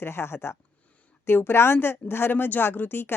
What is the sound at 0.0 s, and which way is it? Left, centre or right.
A woman's voice, left.